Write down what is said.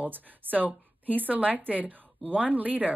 So he selected one leader.